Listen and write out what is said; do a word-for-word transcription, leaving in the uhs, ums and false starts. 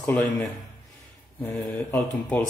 Kolejny Altum Polska.